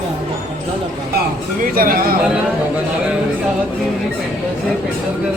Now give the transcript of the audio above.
तुम्ही विचारा. गावातली.